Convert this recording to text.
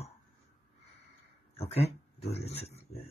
Okay?